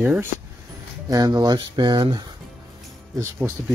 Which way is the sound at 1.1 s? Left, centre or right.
Right.